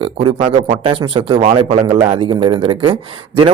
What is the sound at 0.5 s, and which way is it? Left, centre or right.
A man's voice, right.